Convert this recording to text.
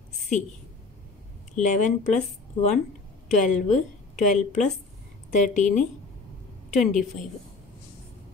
C. 11 plus 1 12, 12 plus 13 25.